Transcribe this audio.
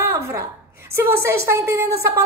Se você está entendendo essa palavra,